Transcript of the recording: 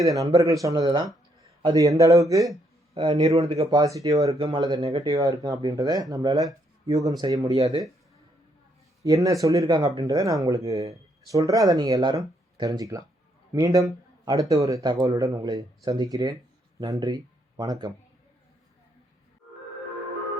இது நண்பர்கள் சொன்னது தான். அது எந்த அளவுக்கு நிறுவனத்துக்கு பாசிட்டிவாக இருக்கும் அல்லது நெகட்டிவாக இருக்கும் அப்படின்றத நம்மளால் யூகம் செய்ய முடியாது. என்ன சொல்லியிருக்காங்க அப்படின்றத நான் உங்களுக்கு சொல்கிறேன். அதை நீங்கள் எல்லோரும் தெரிஞ்சுக்கலாம். மீண்டும் அடுத்த ஒரு தகவலுடன் உங்களை சந்திக்கிறேன். நன்றி, வணக்கம்.